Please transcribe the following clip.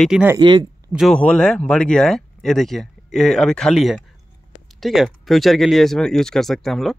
18 है, ये जो होल है बढ़ गया है, ये देखिए ये अभी खाली है, ठीक है, फ्यूचर के लिए इसमें यूज कर सकते हैं हम लोग।